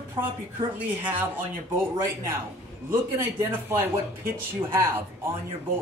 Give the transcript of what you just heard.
Prop you currently have on your boat right now. Look and identify what pitch you have on your boat.